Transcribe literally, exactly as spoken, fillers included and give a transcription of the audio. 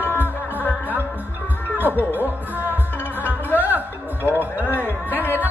ครับ โอ้โห เออ โอ้โห เฮ้ย แกเห็น